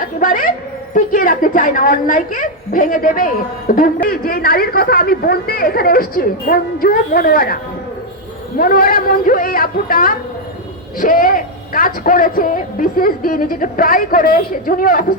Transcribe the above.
একেবারে টিকিয়ে রাখতে চায় না, অন্যায়কে ভেঙে দেবে। দুমড়ি যে নারীর কথা আমি বলতে এখানে এসেছি, মঞ্জু মনোয়ারা, মনোয়ারা মঞ্জু, এই আপুটা সে কাজ করেছে, বিশেষ দিয়ে নিজেকে ট্রাই করে সে জুনিয়র অফিসার।